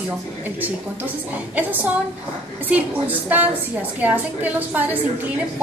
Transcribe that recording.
El chico. Entonces, esas son circunstancias que hacen que los padres se inclinen.